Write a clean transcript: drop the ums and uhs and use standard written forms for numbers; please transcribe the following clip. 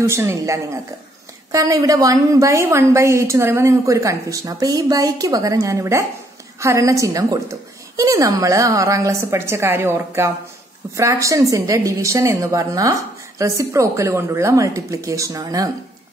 Confusion ഇല്ല നിങ്ങൾക്ക്. കാരണം ഇവിടെ 1 by 1 by 8 എന്ന് പറയുമ്പോൾ നിങ്ങൾക്കൊരു കൺഫ്യൂഷൻ. അപ്പൊ ഈ ബൈക്ക് പകരം ഞാനിവിടെ ഹരണ ചിഹ്നം കൊടുത്തു. ഇനി നമ്മൾ ആറാം ക്ലാസ് പഠിച്ച കാര്യം ഓർക്കാം. ഫ്രാക്ഷൻസിന്റെ ഡിവിഷൻ എന്ന് പറഞ്ഞാൽ റെസിപ്രോക്കൽ കൊണ്ടുള്ള മൾട്ടിപ്ലിക്കേഷൻ ആണ്.